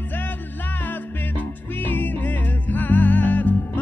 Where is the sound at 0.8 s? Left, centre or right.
Left.